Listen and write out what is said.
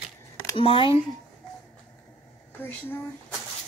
Mine, personally.